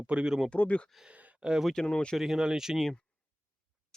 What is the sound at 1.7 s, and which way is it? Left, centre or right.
Speech, centre.